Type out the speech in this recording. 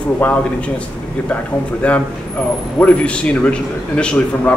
For a while, getting a chance to get back home for them. What have you seen initially from Robert?